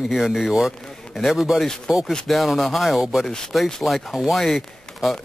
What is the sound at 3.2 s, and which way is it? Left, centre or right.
Speech, centre.